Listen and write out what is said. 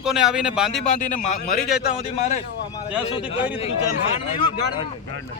લોકોને આવીને બાંધી બાંધીને મરી જાય ત્યાં સુધી મારે, ત્યાં સુધી કઈ રીતનું ચાલશે?